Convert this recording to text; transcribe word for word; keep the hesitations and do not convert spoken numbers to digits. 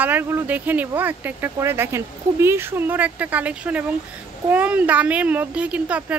কালারগুলো দেখে নিব একটা একটা করে। দেখেন খুবই সুন্দর একটা কালেকশন এবং কম দামের মধ্যে কিন্তু আপনারা।